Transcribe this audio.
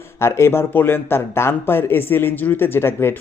আর এবার পড়লেন তার ডান পায়ের এসিএল ইনজুরিতে, যেটা গ্রেড